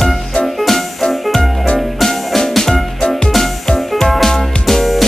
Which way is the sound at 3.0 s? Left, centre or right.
Left.